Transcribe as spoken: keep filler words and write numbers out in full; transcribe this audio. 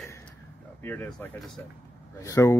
No, beard is, like I just said, right here. So.